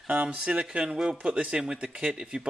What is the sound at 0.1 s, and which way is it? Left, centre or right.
Speech, right.